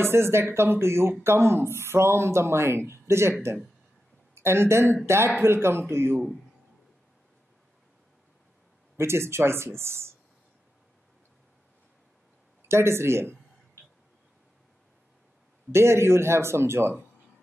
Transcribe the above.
Choices that come to you come from the mind. Reject them. And then that will come to you, which is choiceless. That is real. There you will have some joy.